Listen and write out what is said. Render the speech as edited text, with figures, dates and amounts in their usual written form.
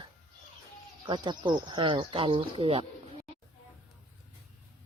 ก็จะปลูกห่างกันเกือบ